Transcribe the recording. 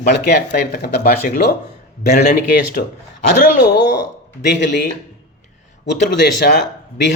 ಬಳಕೆ ಆಗ್ತಾ ಇರ್ತಕ್ಕಂಥ ಭಾಷೆಗಳು ಬೆರಳೆಣಿಕೆಯಷ್ಟು. ಅದರಲ್ಲೂ ದೆಹಲಿ, ಉತ್ತರ ಪ್ರದೇಶ, ಬಿಹಾರ.